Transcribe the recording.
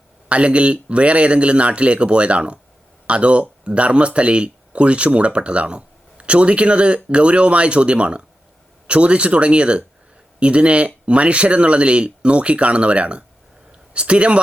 അല്ലെങ്കിൽ വേറെ ഏതെങ്കിലും നാട്ടിലേക്ക് പോയതാണോ? അതോ ധർമ്മസ്ഥലയിൽ കുഴിച്ചു മൂടപ്പെട്ടതാണോ? ചോദിക്കുന്നത് ഗൗരവമായ ചോദ്യമാണ്. ചോദിച്ചു തുടങ്ങിയത് ഇതിനെ മനുഷ്യരെന്നുള്ള നിലയിൽ നോക്കിക്കാണുന്നവരാണ്. സ്ഥിരം.